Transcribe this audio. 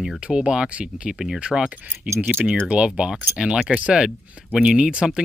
Your toolbox, you can keep in your truck, you can keep in your glove box. And like I said, when you need something